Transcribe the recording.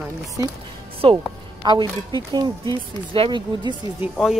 You see, so I will be picking. This is very good. This is the oil.